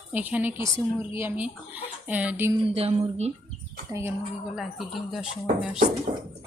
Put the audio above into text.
এখানে কিছু মুরগি আমি ডিম দেওয়া মুরগি, টাইগার মুরগিগুলো আর কি ডিম দেওয়ার সময় হয়ে আসছে।